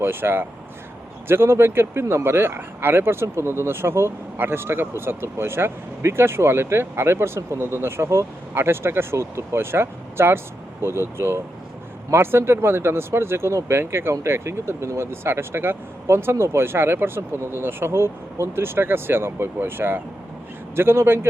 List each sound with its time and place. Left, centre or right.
0.0 s speech: right